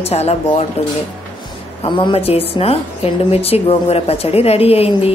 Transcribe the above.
చాలా బాగుంటుంది. అమ్మమ్మ చేసిన ఎండుమిర్చి గోంగూర పచ్చడి రెడీ అయింది.